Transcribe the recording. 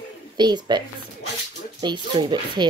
These bits, these three bits here.